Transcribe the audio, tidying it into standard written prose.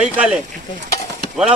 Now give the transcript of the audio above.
ગઈકાલે.